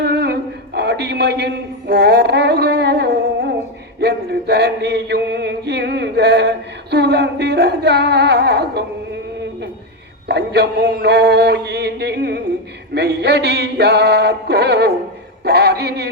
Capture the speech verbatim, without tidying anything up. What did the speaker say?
அடிமையின் மோகம் என்று தனியும் இந்த சுதந்திர தாகம். பஞ்சமும் நோயினின் மெய்யடியார்க்கோ பாரினில்.